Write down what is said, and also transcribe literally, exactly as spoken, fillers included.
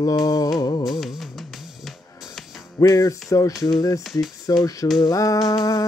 Lord. We're socialistic, socialized.